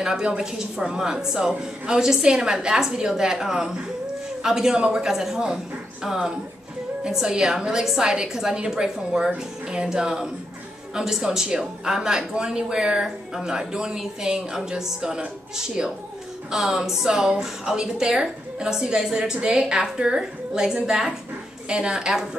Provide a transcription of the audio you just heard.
And I'll be on vacation for a month. So I was just saying in my last video that I'll be doing all my workouts at home. And so yeah, I'm really excited because I need a break from work, and I'm just gonna chill. I'm not going anywhere. I'm not doing anything. I'm just gonna chill. So I'll leave it there, and I'll see you guys later today after legs and back and ab.